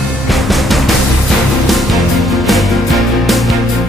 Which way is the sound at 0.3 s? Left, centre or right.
Centre.